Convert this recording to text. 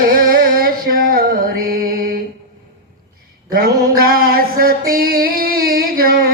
રે ગંગા સતી. જો.